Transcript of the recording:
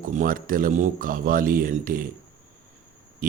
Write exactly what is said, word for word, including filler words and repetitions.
కుమార్తెలము కావాలి అంటే.